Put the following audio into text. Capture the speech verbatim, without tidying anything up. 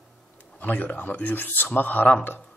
Ona görə, amma üzürsüz çıxmaq haramdır.